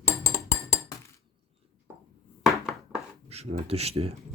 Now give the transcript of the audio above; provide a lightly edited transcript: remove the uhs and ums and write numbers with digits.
Şurada düştü.